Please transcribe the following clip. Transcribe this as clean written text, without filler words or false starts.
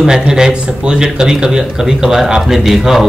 Method है, suppose that कभी कभार आपने देखा।